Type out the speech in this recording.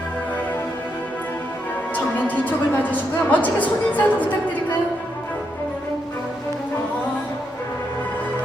정면 뒤쪽을 봐주시고요. 멋지게 손인사도 부탁드릴까요?